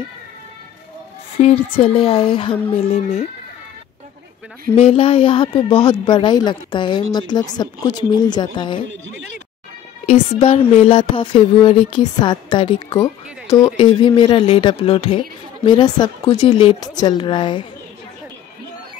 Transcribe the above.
फिर चले आए हम मेले में। मेला यहाँ पे बहुत बड़ा ही लगता है, मतलब सब कुछ मिल जाता है। इस बार मेला था फरवरी की 7 तारीख को, तो ये भी मेरा लेट अपलोड है। मेरा सब कुछ ही लेट चल रहा है।